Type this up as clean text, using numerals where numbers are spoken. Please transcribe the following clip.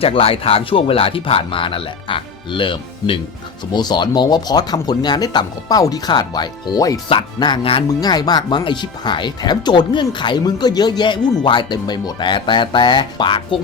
จากลายทางช่วงเวลาที่ผ่านมานั่นแหละ อ่ะ เริ่ม 1. สโมสรมองว่าพอทำผลงานได้ต่ำกว่าเป้าที่คาดไว้ โหไอสัตว์หน้างานมึงง่ายมากมั้งไอชิบหาย แถมโจทย์เงื่อนไขมึงก็เยอะแยะวุ่นวายเต็มไปหมด แต่ปากพวก